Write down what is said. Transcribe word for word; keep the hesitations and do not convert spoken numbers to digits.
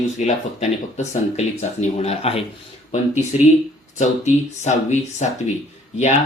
दुसरीला फक्त आणि फक्त संकलित चाचणी होणार आहे. पण तिसरी, चौथी, सहावी, सातवी या.